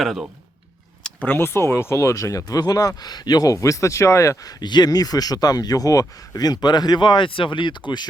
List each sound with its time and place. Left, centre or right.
0.0 s speech: centre
1.0 s a sound: centre
1.4 s speech: left
2.4 s speech: left
4.6 s speech: left